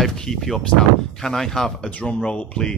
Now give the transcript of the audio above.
Keepy ups now. Can I have a drum roll, please?